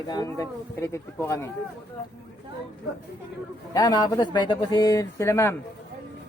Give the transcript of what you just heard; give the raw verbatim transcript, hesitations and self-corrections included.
Hanggang three fifty po kami. Yan mga kaputos, bait po si, sila ma'am.